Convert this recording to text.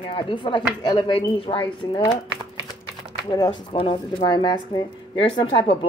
Now, I do feel like he's elevating, he's rising up. What else is going on with the Divine Masculine? There's some type of